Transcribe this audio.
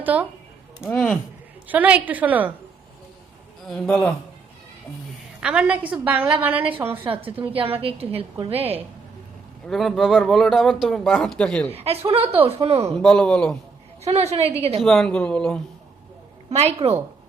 তো। হুম। শোনো, একটু শোনো। বলো। আমার না কিছু বাংলা বানানোর সমস্যা হচ্ছে, তুমি কি আমাকে একটু হেল্প করবে? এটা কোনো ব্যাপার বলো, এটা আবার তুমি বাহাত কা খেল। এই শোনো তো, শোনো। বলো বলো। শোনো শোনো, এদিকে দেখো। কি বানান করবো বলো? মাইক্রো।